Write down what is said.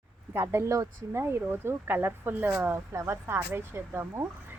గార్డెన్లో వచ్చిన ఈరోజు colourful flowers harvest చేద్దాము.